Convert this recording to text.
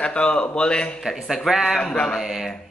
Atau boleh ke Instagram, boleh.